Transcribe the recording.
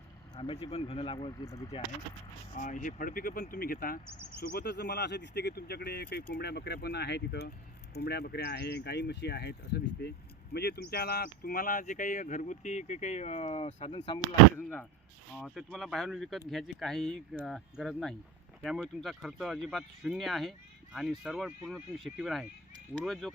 आंब्याची पण घन लागवडीचे बगीचे आहे. हे फळपिकं पण तुम्ही घेता. सोबतच मला असं दिसते की तुमच्याकडे काही कोंबड्या बकऱ्या पण आहेत. इथं कोंबड्या बकऱ्या आहे, गाई म्हशी आहेत असं दिसते. म्हणजे तुम्हाला जे काही घरगुती काही काही साधन सामुग्री लागते समजा, ते तुम्हाला बाहेरून विकत घ्यायची काहीही गरज नाही. त्यामुळे तुमचा खर्च अजिबात शून्य आहे आणि सर्व पूर्ण तुम्ही शेतीवर आहे. उर्वरित जो.